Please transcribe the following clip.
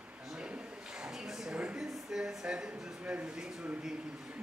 17 शायद जिसमें मीटिंग्स हुई थी।